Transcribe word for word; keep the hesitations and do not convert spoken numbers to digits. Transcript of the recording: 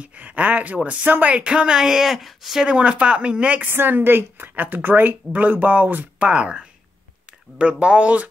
I actually want somebody to come out here, say they want to fight me next Sunday at the Great Blue Balls Fire. Blue Balls.